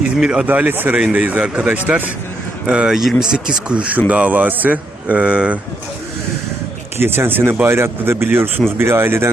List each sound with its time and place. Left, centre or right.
0.2 s speech: centre
0.4 s speech: right
0.7 s speech: right; by 3.0 s centre
3.0 s speech: centre
3.2 s speech: centre
7.0 s speech: right